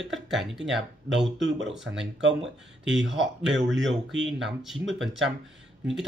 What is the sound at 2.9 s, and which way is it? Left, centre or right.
Speech, right.